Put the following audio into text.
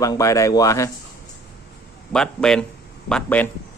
Bằng bài Daiwa ha. Bát Ben, Bát Ben.